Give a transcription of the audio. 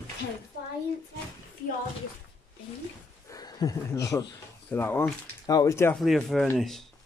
Terrifying. It's like furious thing. Look at that one. That was definitely a furnace.